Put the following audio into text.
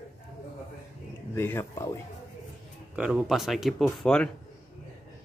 Veja Power. Agora eu vou passar aqui por fora.